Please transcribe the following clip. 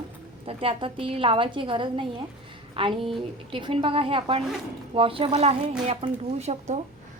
तर ते आता ती लावायची गरज नाही आहे. आणि टिफिन बघा, हे आपण वॉशेबल आहे, हे आपण धुवू शकतो.